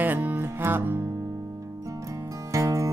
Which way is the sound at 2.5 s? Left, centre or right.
Right.